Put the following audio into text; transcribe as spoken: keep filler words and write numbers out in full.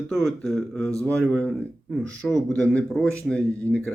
Готовити, зварювання, ну, шов буде непрочний і некрасивий.